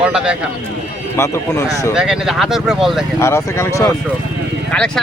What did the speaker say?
বলটা দেখান। মাত্র 1500। দেখেন, এই যে হাতের উপরে বল দেখেন। আর আছে কালেকশন? কালেকশন।